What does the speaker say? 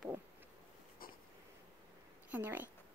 Anyway.